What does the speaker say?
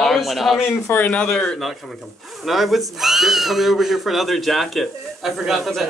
I was coming for another, not coming. When I was coming over here for another jacket, I forgot that the